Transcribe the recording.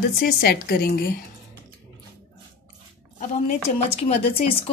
मदद से सेट करेंगे। अब हमने चम्मच की मदद से इसको।